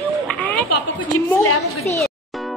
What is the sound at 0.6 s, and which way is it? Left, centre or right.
Speech, left.